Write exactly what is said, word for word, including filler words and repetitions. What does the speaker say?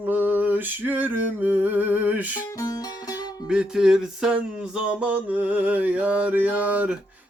Yürümüş. Bitirsen zamanı yar yar.